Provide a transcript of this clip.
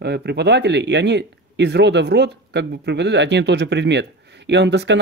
преподавателей, и они из рода в род как бы преподают один и тот же предмет. И он досконально.